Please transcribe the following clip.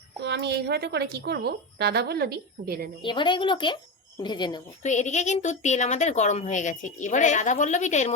তো আমি এইভাবে করে কি করব, রাধাবল্লভী বেলে নেব। এবারে এগুলোকে ভেজে নেব। তো এদিকে কিন্তু তেল আমাদের গরম হয়ে গেছে। এবারে রাধাবল্লভীটা এর